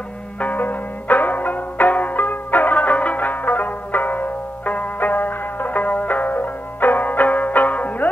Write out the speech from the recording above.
(no speech)